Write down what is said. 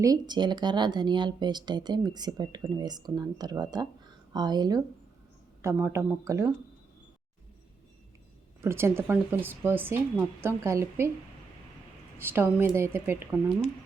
జీలకర్ర, ధనియాల పేస్ట్ అయితే మిక్సీ పెట్టుకుని వేసుకున్నాను. తర్వాత ఆయిల్, టమోటా ముక్కలు, ఇప్పుడు చింతపండు పులుసు పోసి మొత్తం కలిపి స్టవ్ మీద అయితే పెట్టుకున్నాము.